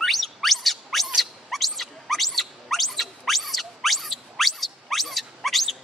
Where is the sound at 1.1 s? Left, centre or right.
Centre.